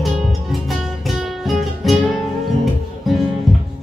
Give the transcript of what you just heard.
(no speech)